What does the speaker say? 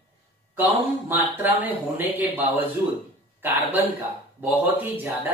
कम मात्रा में होने के बावजूद कार्बन का बहुत ही ज्यादा।